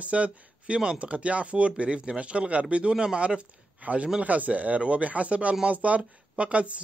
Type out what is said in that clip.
الأسد في منطقة يعفور بريف دمشق الغربي دون معرفة حجم الخسائر. وبحسب المصدر فقد